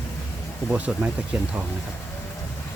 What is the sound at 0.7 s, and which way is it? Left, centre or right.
Speech, centre.